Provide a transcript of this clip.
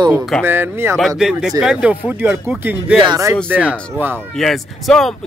Cooker. Man, me, I'm a good But the chef. Kind of food you are cooking there is so right there. sweet. Wow. Yes. So.